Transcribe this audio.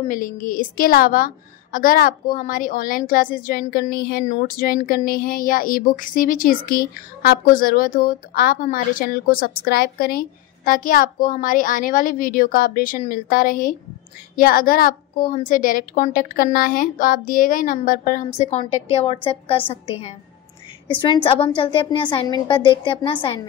मिलेंगी। इसके अलावा अगर आपको हमारी online classes join करनी है, नोट्स ज्वाइन करने हैं या ई बुक किसी भी चीज़ की आपको ज़रूरत हो तो आप हमारे चैनल को सब्सक्राइब करें ताकि आपको हमारे आने वाली वीडियो का अपडेशन मिलता रहे। या अगर आपको हमसे डायरेक्ट कांटेक्ट करना है तो आप दिए गए नंबर पर हमसे कांटेक्ट या व्हाट्सएप कर सकते हैं। स्टूडेंट्स, अब हम चलते हैं अपने असाइनमेंट पर, देखते हैं अपना असाइनमेंट।